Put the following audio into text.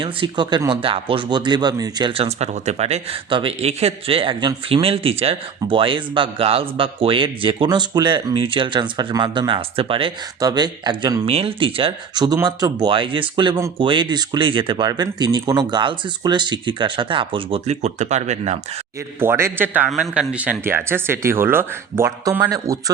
শিক্ষকের মধ্যে আপোষ বদলি বা মিউচুয়াল ট্রান্সফার হতে পারে। তবে এক্ষেত্রে একজন female teacher boys বা গার্লস বা কোয়েড যে কোনো স্কুলে মিউচুয়াল ট্রান্সফারের মাধ্যমে আসতে পারে। তবে একজন মেল টিচার শুধুমাত্র বয়েজ স্কুল এবং কোয়েড স্কুলেই যেতে পারবেন, তিনি কোনো গার্লস স্কুলের শিক্ষিকার সাথে আপোষ বদলি করতে পারবেন না। এর পরের যে টার্ম অ্যান্ড কন্ডিশনটি আছে সেটি হলো, বর্তমানে উচ্চ